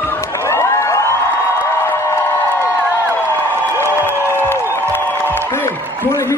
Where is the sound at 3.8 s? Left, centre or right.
Left.